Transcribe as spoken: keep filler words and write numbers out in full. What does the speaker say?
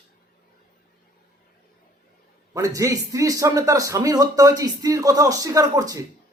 মানে যে স্ত্রীর সামনে তার স্বামীর হত্যা হয়েছে, স্ত্রীর কথা অস্বীকার করছে।